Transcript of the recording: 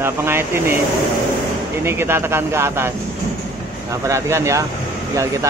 Nah, pengait ini kita tekan ke atas. Nah, perhatikan ya, tinggal kita